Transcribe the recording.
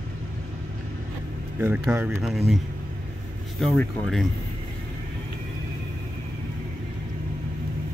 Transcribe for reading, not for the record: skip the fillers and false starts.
Got a car behind me. Still recording.